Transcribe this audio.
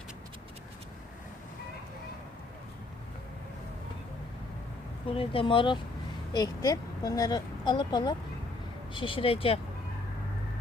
Buraya da marul ektim. Bunları alıp alıp şişireceğim.